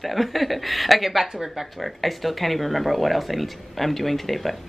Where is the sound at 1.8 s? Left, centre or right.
Centre.